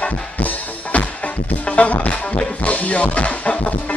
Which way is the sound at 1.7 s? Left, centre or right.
Left.